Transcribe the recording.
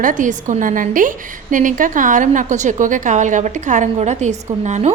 తీసుకున్నానండి. నేను ఇంకా కారం నాకు కొంచెం ఎక్కువగా కావాలి కాబట్టి కారం కూడా తీసుకున్నాను.